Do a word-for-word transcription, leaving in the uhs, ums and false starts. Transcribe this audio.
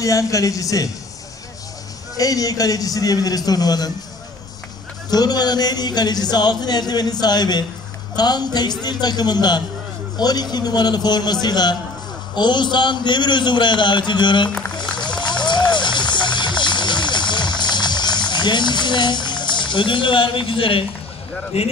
Kalecisi. En iyi kalecisi diyebiliriz turnuvanın. Turnuvanın en iyi kalecisi, altın eldivenin sahibi, Tan Tekstil takımından on iki numaralı formasıyla Oğuzhan Demiröz'ü buraya davet ediyorum. Kendisine ödülünü vermek üzere.